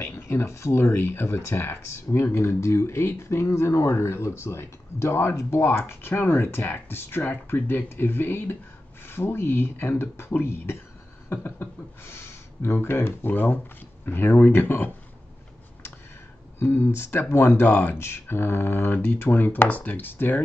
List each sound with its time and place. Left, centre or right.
0.0 s a sound: left
0.5 s speech: left
16.5 s speech: left
17.9 s speech: left